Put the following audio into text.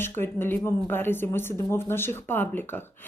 Мешкають на лівому березі, ми сидимо в наших пабліках.